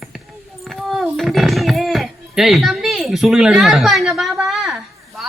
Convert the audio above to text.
ஐயோ, முடியலையே. தம்பி, ஏய், இங்க சுளுகெல்லாம் எடுக்க மாட்டாங்க. யாருப்பா எங்க பாபா?